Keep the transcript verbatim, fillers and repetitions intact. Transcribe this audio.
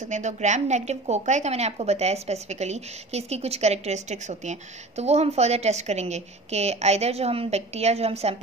सकते हैं। तो gram negative cocci का मैंने आपको बताया स्पेसिफिकली कि इसकी कुछ करेक्टरिस्टिक्स होती हैं, तो वो हम फर्दर टेस्ट करेंगे कि आइदर जो हम बैक्टीरिया जो हम सैंपल।